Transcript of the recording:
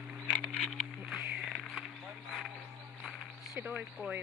白い鯉。